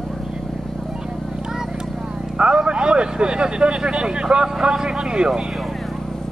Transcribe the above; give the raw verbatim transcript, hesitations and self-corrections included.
Oliver Twist has just entered the cross-country field.